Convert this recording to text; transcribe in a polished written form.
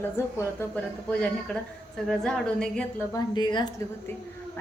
झोपवलं तोपर्यंत पूजाने इकडं सगळं झाडून घेतलं, भांडी घासली होती.